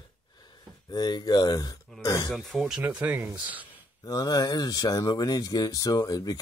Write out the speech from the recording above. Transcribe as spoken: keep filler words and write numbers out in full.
There you go. One of these unfortunate things. I know, it is a shame, but we need to get it sorted because.